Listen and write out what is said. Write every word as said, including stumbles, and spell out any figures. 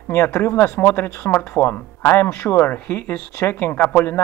Неотрывно смотрит в смартфон. I am sure he is checking Apollinaris.